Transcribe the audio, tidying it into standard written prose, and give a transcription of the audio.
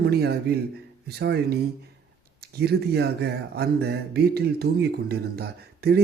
மணி அளவில் விஷாலினி இறுதியாக அந்த வீட்டில் தூங்கிக் கொண்டிருந்தாள்.